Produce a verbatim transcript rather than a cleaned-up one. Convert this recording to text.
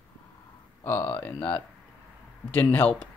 Uh, and that didn't help.